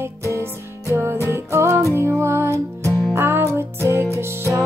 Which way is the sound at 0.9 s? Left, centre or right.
Right.